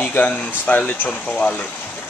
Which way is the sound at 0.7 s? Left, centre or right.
Left.